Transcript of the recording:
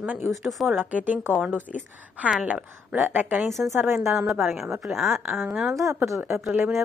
Used for locating contours is hand level. നമ്മൾ reconnaissance survey എന്താണ് നമ്മൾ പറയുന്നത്? അപ്പോൾ അങ്ങനത്തെ പ്രിലിമിനറി.